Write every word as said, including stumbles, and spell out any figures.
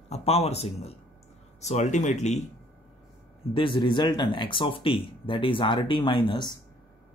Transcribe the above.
A power signal. So ultimately this resultant x of t, that is R T minus.